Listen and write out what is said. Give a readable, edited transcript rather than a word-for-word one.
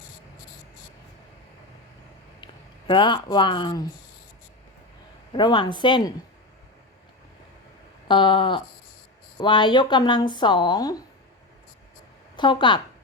ระหว่างเส้น y ยกกำลังสอง เท่ากับ